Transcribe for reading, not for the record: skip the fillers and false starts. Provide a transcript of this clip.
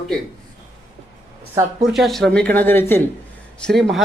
सातपूरच्या श्रमिकनगर येथील श्री महा.